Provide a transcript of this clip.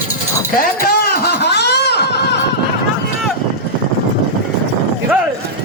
కేక! హాహా!